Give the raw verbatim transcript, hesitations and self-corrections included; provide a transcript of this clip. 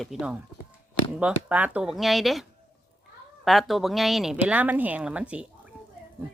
พี่น้อง เห็นบ่ปลาตัวบักใหญ่เด้ ปลาตัวบักใหญ่นี่เวลามันแห้งแล้วมันสิ